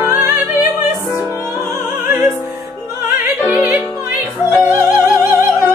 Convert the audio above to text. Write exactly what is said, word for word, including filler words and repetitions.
Heavy with stars, that it might fall.